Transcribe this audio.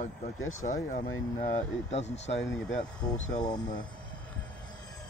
I guess so. I mean, it doesn't say anything about 4-cell on the.